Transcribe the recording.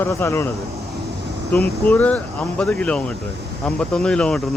പറഞ്ഞ സ്ഥലമാണത്. Tumkur 50 kilometre, 51 kilometre.